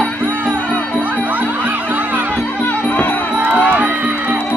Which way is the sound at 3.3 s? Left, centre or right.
Right.